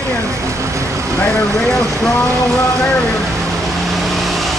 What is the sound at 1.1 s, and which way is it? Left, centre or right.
Speech, left.